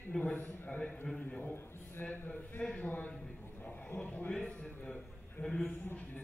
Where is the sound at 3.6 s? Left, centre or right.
Left.